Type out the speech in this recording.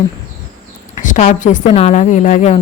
Stop చేస్తే నాలాగా ఇలాగే.